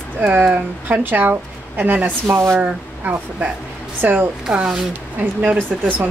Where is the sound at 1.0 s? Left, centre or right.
Right.